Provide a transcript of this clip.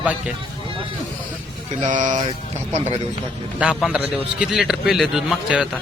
बाकी आहे? तिला एक 10-15 दिवस बाकी आहेत. 10-15 दिवस. किती लिटर पेले दूध मागच्या वेळा?